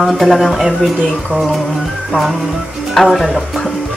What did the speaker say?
Ang talagang everyday kong pang aura look.